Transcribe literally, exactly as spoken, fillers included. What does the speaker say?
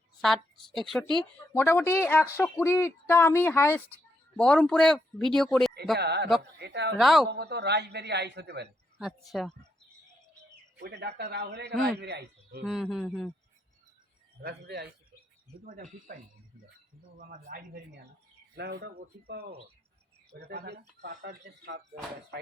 ষাট একষট্টি, মোটামুটি একশো কুড়িটা আমি হায়েস্ট বহরমপুরে ভিডিও করে। এটা ডক- এটা রাও। সম্ভবত রাসবেরি আইস হতে পারে। আচ্ছা। ওইটা ডাক্তার রাও হলে এটা হুম। রাসবেরি আইস। হুম হুম হুম রাসবেরি আইস। বুঝতে পারছি, আমি ঠিক পাইনি, কিন্তু আমার আইডি ভেরি নিয়ে না। না, ওটা ও ঠিক পাবো। ওটা যে পাতার যে।